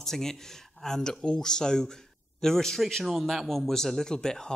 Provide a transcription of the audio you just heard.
It, and also the restriction on that one was a little bit